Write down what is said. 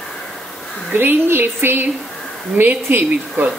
Green leafy methi we call.